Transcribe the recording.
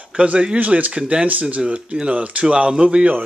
Because usually it's condensed into a 2-hour movie or